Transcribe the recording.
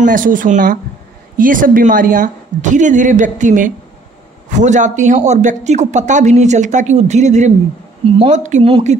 महसूस होना, ये सब बीमारियां धीरे धीरे व्यक्ति में हो जाती हैं और व्यक्ति को पता भी नहीं चलता कि वो धीरे धीरे मौत के मुंह की।